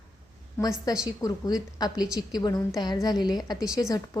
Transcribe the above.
मस्त अशी कुरकुरीत आपली चिक्की बनवून तयार झालेली आहे. अतिशय झटपट.